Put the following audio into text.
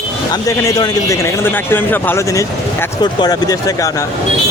আমি তো এখানে এই ধরনের কিছু দেখি না। এখানে তো ম্যাক্সিমাম সব ভালো জিনিস এক্সপোর্ট করা, বিদেশ থেকে আনা।